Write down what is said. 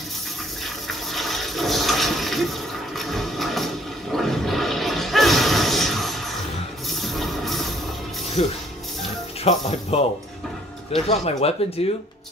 Dude, I dropped my bow. Did I drop my weapon too?